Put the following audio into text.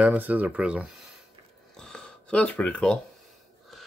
Giannis is a prism. So that's pretty cool.